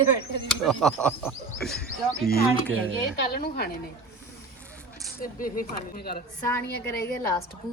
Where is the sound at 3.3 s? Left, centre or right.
Left.